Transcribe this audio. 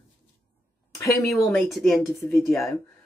whom you will meet at the end of the video.